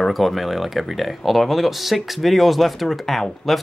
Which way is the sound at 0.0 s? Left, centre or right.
Centre.